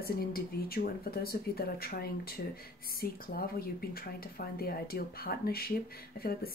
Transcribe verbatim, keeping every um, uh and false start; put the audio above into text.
As an individual, and for those of you that are trying to seek love or you've been trying to find the ideal partnership, I feel like the